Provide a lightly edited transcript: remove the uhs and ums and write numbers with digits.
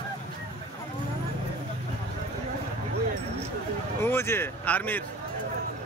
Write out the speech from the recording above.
ও যে আর্মির।